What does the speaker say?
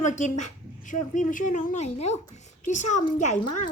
มากินไปช่วยพี่มาช่วยน้องหน่อยเร็วพิซซ่ามันใหญ่มาก